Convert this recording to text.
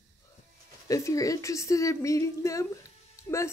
If you're interested in meeting them,